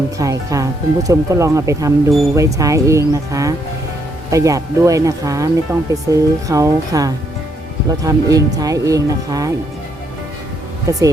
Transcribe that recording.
ไข่ค่ะ คุณผู้ชมก็ลองเอาไปทำดูไว้ใช้เองนะคะ ประหยัดด้วยนะคะ ไม่ต้องไปซื้อเขาค่ะ เราทำเองใช้เองนะคะ เกษตร